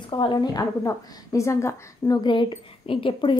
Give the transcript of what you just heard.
తెలుసుకోవాలని అనుకున్నావు. నిజంగా నువ్వు గ్రేట్. ఇంకెప్పుడు.